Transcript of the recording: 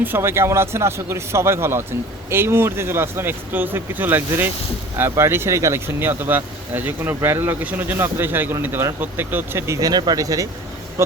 সবাই কেমন আছেন? আশা করি সবাই ভালো আছেন। এই মুহূর্তে চলে আসলাম এক্সক্লুসিভ কিছু luxury party sari collection নিয়ে, অথবা যে কোনো ব্রাইডাল লোকেশনের জন্য আপনারা এই শাড়িগুলো নিতে পারেন। প্রত্যেকটা হচ্ছে ডিজাইনের পার্টি শাড়ি।